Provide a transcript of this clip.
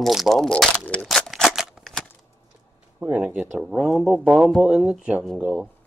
Rumble Bumble. We're going to get to Rumble Bumble in the jungle.